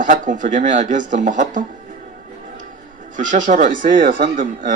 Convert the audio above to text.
التحكم في جميع أجهزة المحطة. في الشاشة الرئيسية يا فندم.